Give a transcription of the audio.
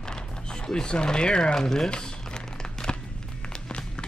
Squeeze some of the air out of this.